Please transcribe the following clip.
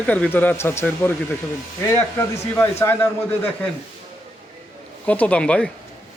টাকার ভিতরে। আচ্ছা আচ্ছা, এরপরে কি দেখাবেন? এই একটা দিছি ভাই চায়নার মধ্যে দেখেন। কত দাম ভাই?